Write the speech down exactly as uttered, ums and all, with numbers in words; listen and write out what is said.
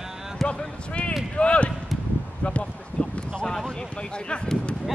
Drop in between, good. Drop off the opposite side. You play.